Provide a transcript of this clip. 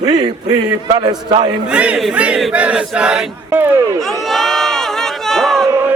Free, free Palestine. Free, free Palestine.